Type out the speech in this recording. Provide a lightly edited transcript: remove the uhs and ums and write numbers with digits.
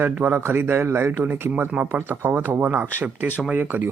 દ્વારા ખરીદાયેલ લાઇટોની કિંમતમાં પણ તફાવત હોવાનો આક્ષેપ તે સમયે કર્યો.